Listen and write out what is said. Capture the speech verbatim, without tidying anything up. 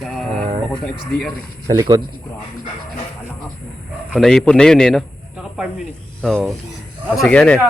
Sa bakod ng X D R eh. Sa likod. Grabe, lalaki ng palaka. O, naipon na yun eh, no? Naka-farm yun eh. Oo. Ah, sige yan eh.